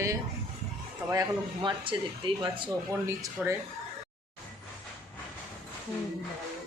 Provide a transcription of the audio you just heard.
সবাই এখনো ঘুমাচ্ছে, দেখতেই পাচ্ছ ওপর নিচ করে।